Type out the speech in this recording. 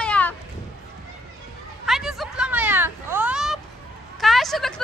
Hadi zıplamaya. Hop. Karşılıklı.